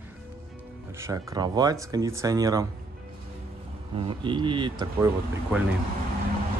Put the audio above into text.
Большая кровать с кондиционером. И такой вот прикольный.